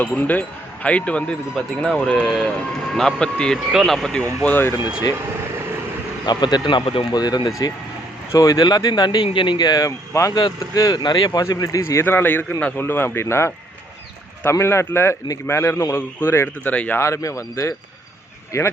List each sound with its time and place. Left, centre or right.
0.1 s speech: left
2.2 s speech: centre
3.7 s speech: centre
4.4 s speech: left
6.2 s speech: left
11.0 s speech: left
11.3 s speech: left
12.0 s speech: left
14.6 s speech: left
16.6 s speech: centre
17.0 s speech: left